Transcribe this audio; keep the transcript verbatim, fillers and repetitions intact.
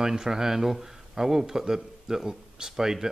For a handle. I will put the little spade bit.